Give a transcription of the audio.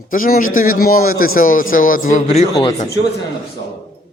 Тож можете відмовитися оце от вибріхувати. Чого ви це не написали?